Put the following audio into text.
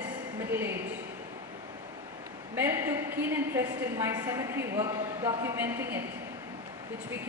Middle age. Mel took keen interest in my cemetery work, documenting it, which became